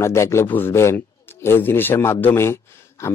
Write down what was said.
দেখলে বুঝবেন এই জিনিসের মাধ্যমে।